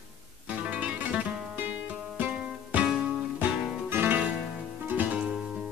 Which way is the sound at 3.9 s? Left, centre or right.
Right.